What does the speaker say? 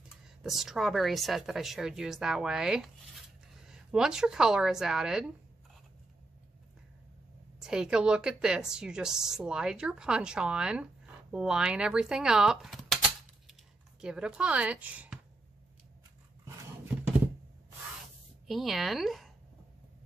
The strawberry set that I showed you is that way. Once your color is added, take a look at this. You just slide your punch on, line everything up, give it a punch, and